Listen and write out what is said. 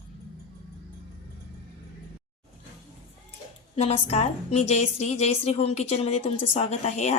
नमस्कार, मी जयश्री, जयश्री होम किचनमध्ये तुमचं स्वागत आहे.